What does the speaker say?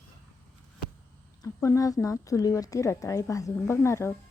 आपण आज ना चुलीवरती रताळे भाजून बघणार आहोत.